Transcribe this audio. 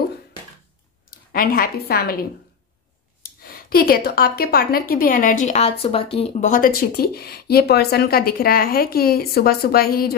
And happy family. ठीक है, तो आपके पार्टनर की भी एनर्जी आज सुबह की बहुत अच्छी थी। ये पर्सन का दिख रहा है कि सुबह सुबह ही जो